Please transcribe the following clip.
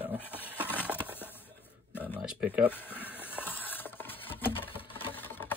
So, a nice pickup.